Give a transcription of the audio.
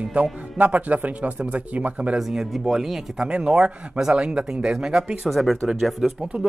Então, na parte da frente nós temos aqui uma câmerazinha de bolinha que está menor, mas ela ainda tem 10 megapixels e abertura de f2.2.